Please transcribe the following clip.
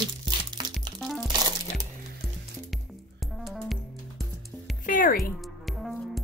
Fairy.